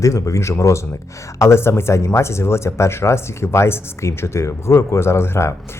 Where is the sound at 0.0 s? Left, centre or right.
Left.